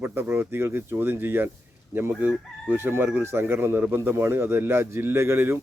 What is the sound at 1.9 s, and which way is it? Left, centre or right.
Fowl, right.